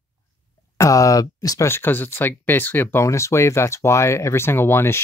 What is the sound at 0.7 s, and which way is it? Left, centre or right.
Speech, left.